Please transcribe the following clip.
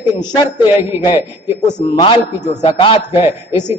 लेकिन शर्त यही है कि उस माल की जो ज़कात है, इसी।